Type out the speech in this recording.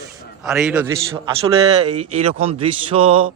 আর এই হলো দৃশ্য। আসলে এইরকম দৃশ্য।